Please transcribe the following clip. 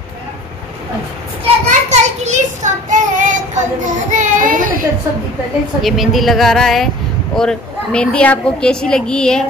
कल के लिए सोते हैं, ये मेहंदी लगा रहा है। और मेहंदी आपको कैसी लगी है?